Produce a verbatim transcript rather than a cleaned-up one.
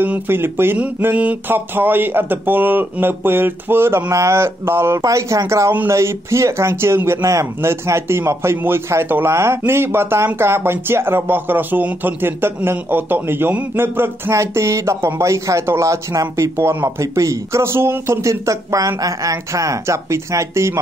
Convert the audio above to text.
ងហ្វីលីពីន នឹងថប់ថយឥទ្ធិពលនៅពេលធ្វើដំណើរដល់ប៉ែកខាងក្រោមនៃភាគខាងជើងវៀតណាមនៅថ្ងៃទីម្ភៃមួយខែតុលានេះ បើតាមការបញ្ជាក់របស់ក្រសួងធនធានទឹកនិងឧតុនិយមនៅព្រឹកថ្ងៃទីដប់ប្រាំបីខែតុលាឆ្នាំពីរពាន់ម្ភៃពីរ។ ក្រសួងធនធានទឹកបានអះអាងថា ចាប់ពីថ្ងៃទី